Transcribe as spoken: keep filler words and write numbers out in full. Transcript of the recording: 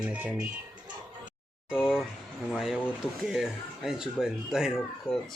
તો એમાં એવું હતું કે અંશુભાઈ ત્રણ વખત.